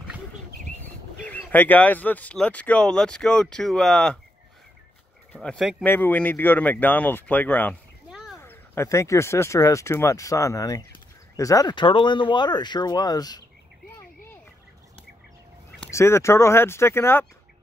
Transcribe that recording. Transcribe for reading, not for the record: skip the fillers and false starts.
Hey guys, let's go to, I think maybe we need to go to McDonald's playground. No. I think your sister has too much sun, honey. Is that a turtle in the water? It sure was. Yeah, it is. See the turtle head sticking up?